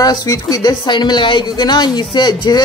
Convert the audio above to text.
Switch को इधर side में लगाए क्योंकि ना इससे अच्छे से।